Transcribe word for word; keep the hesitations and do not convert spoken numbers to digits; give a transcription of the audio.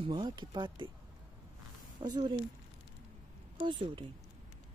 Māki pati. Ozūriņ. Ozūriņ.